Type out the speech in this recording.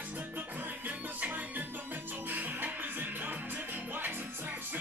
The bang and the slang and the mental of homies in Compton, Watts and South.